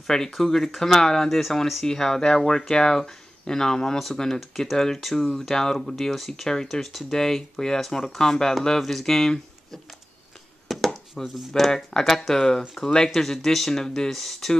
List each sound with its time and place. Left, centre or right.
0.0 s speech: centre
6.5 s speech: centre
6.8 s speech: centre
10.7 s a sound: centre
11.7 s speech: centre
13.2 s speech: centre